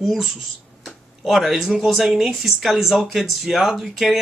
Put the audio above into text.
Recursos. Ora, eles não conseguem nem fiscalizar o que é desviado e querem